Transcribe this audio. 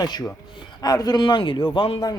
Açıyor. Erzurum'dan geliyor, Van'dan.